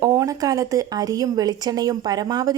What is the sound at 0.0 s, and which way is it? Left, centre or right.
A woman's voice, right.